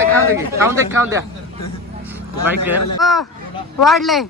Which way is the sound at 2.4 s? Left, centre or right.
Centre.